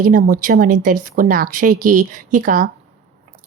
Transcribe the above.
ముత్యమని తెలుసుకున్న అక్షయ్కి ఇక.